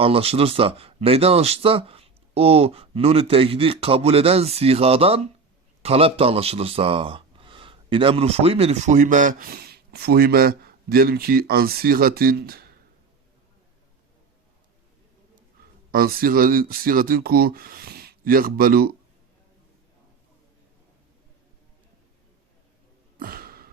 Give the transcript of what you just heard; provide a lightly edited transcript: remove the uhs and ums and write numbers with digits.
Anlaşılırsa, neyden anlaşılırsa? O nun-u tekidi kabul eden sigadan talep de anlaşılırsa. İn emru fuhim yani fuhime diyelim ki an sigatin ku yakbalu.